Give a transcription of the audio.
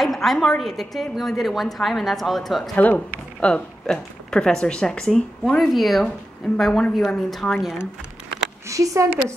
I'm already addicted. We only did it one time and that's all it took. Hello, Professor Sexy. One of you, and by one of you I mean Tanya, she sent this.